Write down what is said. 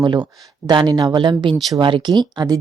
దానిని అవలంబించు వారికి అది.